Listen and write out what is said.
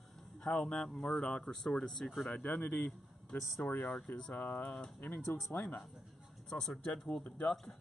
How Matt Murdock restored his secret identity. This story arc is aiming to explain that. It's also Deadpool the Duck.